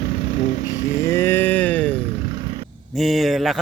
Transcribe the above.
โอเค นี่แหละครับ